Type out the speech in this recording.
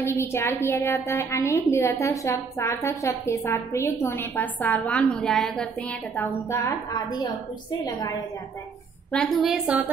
विचार किया जाता है। अनेक निरर्थक शब्द सार्थक शब्द के साथ प्रयुक्त होने पर सारवान हो जाया करते हैं तथा उनका अर्थ आदि और कुछ से लगाया जाता है, परंतु वे स्वतः।